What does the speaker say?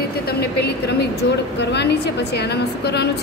રીતે તમને પેલી ક્રમિક જોડ કરવાની છે. પછી આનામાં શું કરવાનું છે?